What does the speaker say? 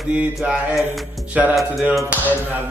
Did to our editing. Shout out to them for editing our